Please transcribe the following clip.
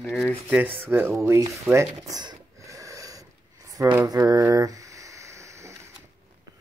There's this little leaflet. Further.